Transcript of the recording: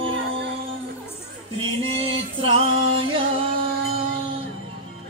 త్రినేత్రాయ.